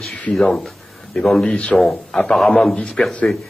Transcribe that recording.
Suffisante. Les bandits sont apparemment dispersés.